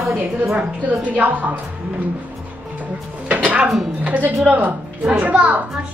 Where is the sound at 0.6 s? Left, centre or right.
Right.